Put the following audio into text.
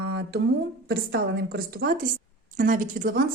Тому перестала ним користуватись. Навіть від Леванс.